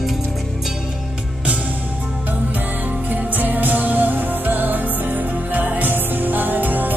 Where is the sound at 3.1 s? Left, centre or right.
Right.